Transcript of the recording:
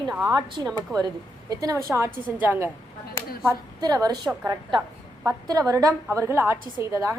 ஆட்சி நமக்கு வருது. எத்தனை வருஷம் ஆட்சி செஞ்சாங்க? 10.5 வருஷம். கரெக்டா 10.5 வருடம் அவர்கள் ஆட்சி செய்ததாக.